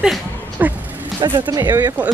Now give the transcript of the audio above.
Mas eu também, eu